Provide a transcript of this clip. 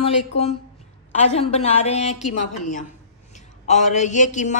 अस्सलामुअलैकुम। आज हम बना रहे हैं कीमा फलियाँ और ये कीमा।